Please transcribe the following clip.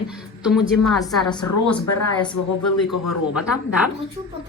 Тому Дімас зараз розбирає свого великого робота. Да? Хочу.